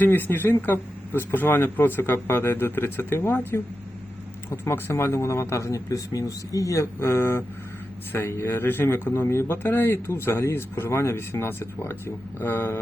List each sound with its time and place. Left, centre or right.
0.0 s speech: left